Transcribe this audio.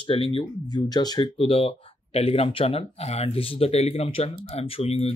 Telling you, you just hit to the Telegram channel, and this is the Telegram channel. I'm showing you.